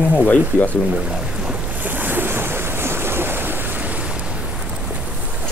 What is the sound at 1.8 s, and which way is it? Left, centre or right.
Waves, right.